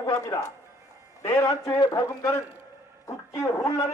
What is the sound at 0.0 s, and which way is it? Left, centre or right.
A man's voice, left.